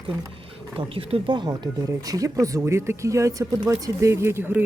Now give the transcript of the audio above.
Так, їх тут багато, до речі. Є прозорі такі яйця по 29 гривень.